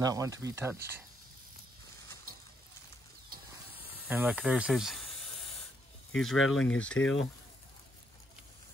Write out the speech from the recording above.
Not want to be touched. And look, there's his, he's rattling his tail.